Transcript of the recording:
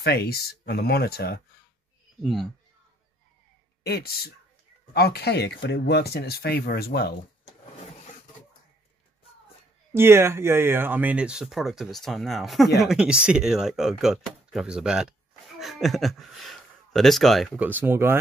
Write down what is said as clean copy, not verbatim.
Face on the monitor, it's archaic, but it works in its favor as well. Yeah. I mean, it's a product of its time now. Yeah. You see it, you're like, oh god, graphics are bad. So this guy, we've got the small guy.